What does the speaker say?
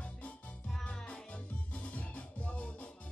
Side. Rose.